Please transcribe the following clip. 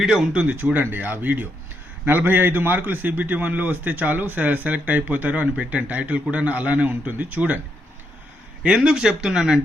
Video ఉంటుంది చూడండి. ఆ వీడియో 45 మార్కులు CBT 1లో వస్తే చాలు సెలెక్ట్ అయిపోతారు అని పెట్టాను. టైటిల్ కూడా అలానే ఉంటుంది చూడండి. ఎందుకు చెప్తున్నానంటే